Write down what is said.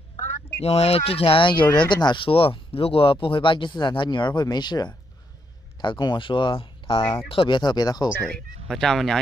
因为之前有人跟他说，如果不回巴基斯坦，他女儿会没事。他跟我说，他特别特别的后悔。我丈母娘。